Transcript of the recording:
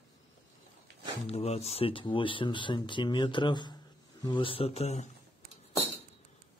28 сантиметров высота.